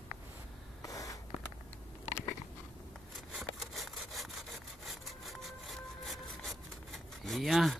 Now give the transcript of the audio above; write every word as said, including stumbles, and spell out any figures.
Ja.